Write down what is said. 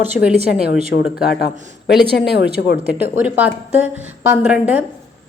കുറച്ച് വെളിച്ചെണ്ണ ഒഴിച്ചു കൊടുക്കുക കേട്ടോ. വെളിച്ചെണ്ണ ഒഴിച്ച് കൊടുത്തിട്ട് ഒരു 10-12.